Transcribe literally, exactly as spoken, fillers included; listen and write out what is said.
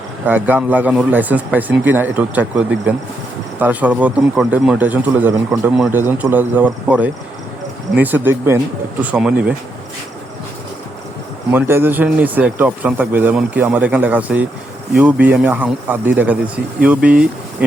গান লাগানোর লাইসেন্স পাইছেন কি না, এটাও চেক করে দেখবেন। তার সর্বপ্রথম কন্টেন্ট মনিটাইজেশন চলে যাবেন। কন্টেন্ট মনিটাইজেশন চলে যাওয়ার পরে নিচে দেখবেন, একটু সময় নেবে, মনিটাইজেশনের নিচে একটা অপশান থাকবে, যেমন কি আমার এখানে লেখা আছে ইউবি, আমি হাত দিয়ে দেখা দিচ্ছি ইউবি।